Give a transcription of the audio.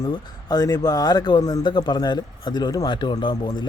അതിനിപ്പോൾ ആരൊക്കെ വന്ന് എന്തൊക്കെ പറഞ്ഞാലും അതിലൊരു മാറ്റവും ഉണ്ടാകാൻ പോകുന്നില്ല.